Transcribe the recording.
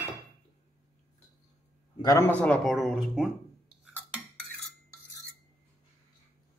Garam masala powder 1 spoon.